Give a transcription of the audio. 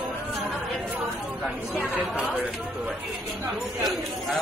敢吃仙草的人不多哎。